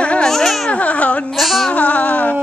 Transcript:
No, no.